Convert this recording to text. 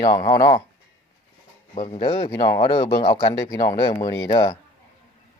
น้องเฮาเนาะ เบิ่งเด้อพี่น้องเอาเด้อเบิ่งเอากันเด้อพี่น้องเด้อมื้อนี้เด้อ